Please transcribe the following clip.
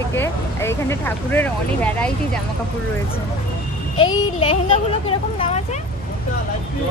থেকে। আর এখানে ঠাকুরের অনেক ভ্যারাইটি জামা কাপড় রয়েছে। এই লেহেঙ্গাগুলো কিরকম দাম আছে?